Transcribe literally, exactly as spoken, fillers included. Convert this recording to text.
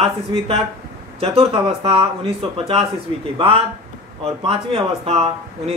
ईस्वी तक, चतुर्थ अवस्था उन्नीस सौ पचास ईस्वी के बाद और पांचवी अवस्था उन्नीस।